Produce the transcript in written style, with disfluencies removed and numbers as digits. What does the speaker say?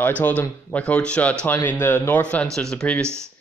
I told him, my coach Timmy in the North Lancers the previous